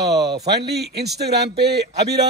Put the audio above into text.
Finally Instagram पे अभिराम।